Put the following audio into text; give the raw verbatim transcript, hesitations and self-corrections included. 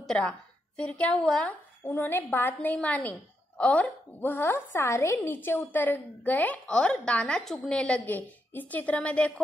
उतरा। फिर क्या हुआ? उन्होंने बात नहीं मानी और वह सारे नीचे उतर गए और दाना चुगने लगे। इस चित्र में देखो।